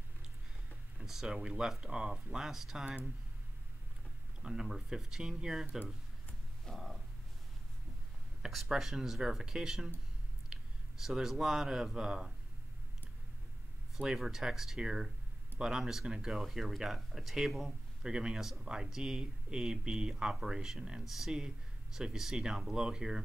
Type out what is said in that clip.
And so we left off last time on number 15 here, the expressions verification. So there's a lot of flavor text here, but I'm just going to go here. We got a table. They're giving us of ID, A, B, operation, and C. So if you see down below here,